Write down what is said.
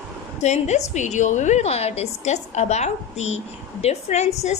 So in this video we will gonna discuss about the differences.